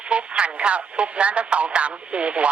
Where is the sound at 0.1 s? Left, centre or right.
Right.